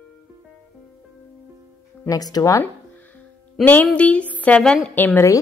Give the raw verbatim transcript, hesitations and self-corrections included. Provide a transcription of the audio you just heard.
Next one. Name the seven Emirates.